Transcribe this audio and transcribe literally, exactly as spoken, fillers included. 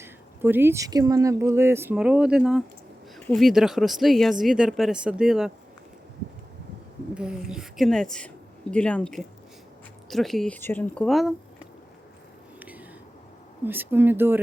Порічки в мене були, смородина. У відрах росли, я з відер пересадила в кінець ділянки. Трохи їх черенкувала. Ось помідори.